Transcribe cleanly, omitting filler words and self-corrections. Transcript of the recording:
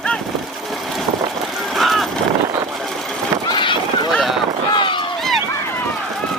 போதா?